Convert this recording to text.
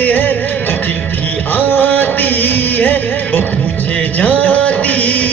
है, जो चिट्ठी आती है वो पूछे जाती।